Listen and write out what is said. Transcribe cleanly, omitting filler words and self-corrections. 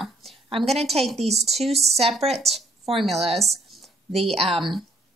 I'm going to take these two separate formulas, the